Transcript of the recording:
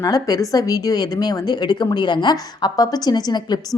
பெருசாக வீடியோ எதுவுமே வந்து எடுக்க முடியலங்க. அப்பப்போ சின்ன சின்ன கிளிப்ஸ்.